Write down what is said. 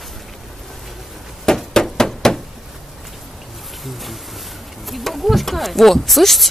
Во, слышите?